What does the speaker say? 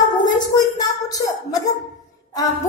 Women's को इतना कुछ मतलब।